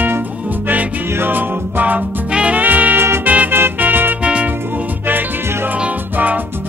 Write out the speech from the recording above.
Un begi Yehofa. Un begi Yehofa.